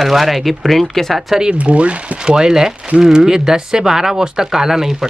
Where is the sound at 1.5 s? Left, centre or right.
Right.